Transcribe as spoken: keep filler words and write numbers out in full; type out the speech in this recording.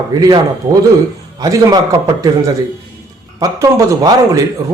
வெளியான போது அதிகமாக்கப்பட்டிருந்தது. பத்தொன்பது வாரங்களில்.